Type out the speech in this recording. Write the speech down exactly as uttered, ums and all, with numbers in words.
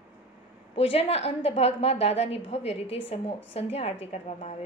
પૂજાના અંત ભાગમાં દાદાની ભવ્ય રીતે સમૂહ સંધ્યા આરતી કરવામાં આવે.